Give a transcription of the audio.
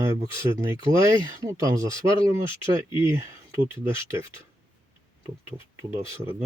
Епоксидний клей, ну там засверлено ще, і тут іде штифт. Тобто туди всередину.